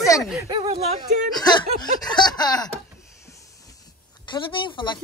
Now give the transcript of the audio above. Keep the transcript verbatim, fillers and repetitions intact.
We were locked in. Could have been for like.